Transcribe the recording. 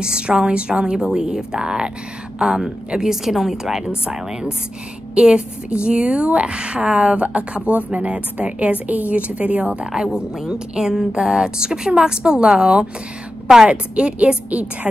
Strongly, strongly believe that abuse can only thrive in silence. If you have a couple of minutes, there is a YouTube video that I will link in the description box below, but it is a TED.